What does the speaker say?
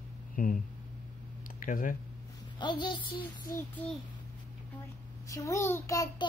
कैसे?